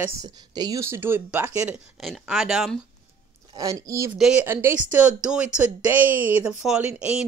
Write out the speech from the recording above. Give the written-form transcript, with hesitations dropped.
They used to do it back in Adam and Eve day, and they still do it today. The fallen angels.